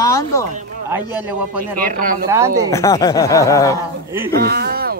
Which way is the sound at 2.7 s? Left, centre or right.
Centre.